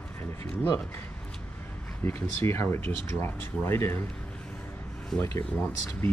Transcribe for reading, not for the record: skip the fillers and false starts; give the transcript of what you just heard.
And if you look, you can see how it just drops right in like it wants to be.